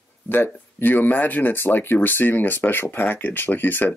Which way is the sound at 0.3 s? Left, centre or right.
Left.